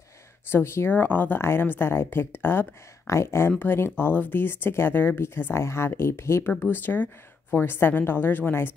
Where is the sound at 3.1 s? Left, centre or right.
Left.